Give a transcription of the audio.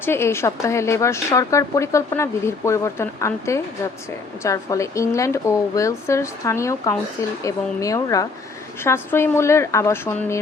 এই সপ্তাহে লেবার সরকার পরিকল্পনা বিধির পরিবর্তন আনতে যাচ্ছে, যার ফলে ইংল্যান্ড ও ওয়েলসের স্থানীয় কাউন্সিল এবং মেয়ররা সাশ্রয়ী মূল্যের আবাসন।